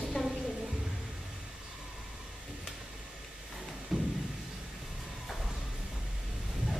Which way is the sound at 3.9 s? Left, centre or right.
Centre.